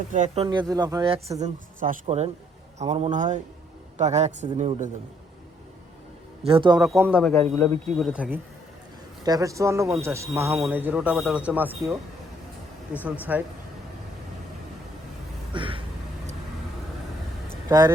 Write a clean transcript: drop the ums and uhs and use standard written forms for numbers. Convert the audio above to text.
Tractor নিয়ে যদি আপনারা এক সিজন চাষ করেন, আমার মনে হয় টাকা এক সিজনে উঠে যাবে, যেহেতু আমরা কম দামে গাড়িগুলো বিক্রি করে থাকি। ট্যাপের 5450 মাহামন, এই যে রোটাভেটার হচ্ছে মাস্কিও, পিছন সাইড টায়ারের।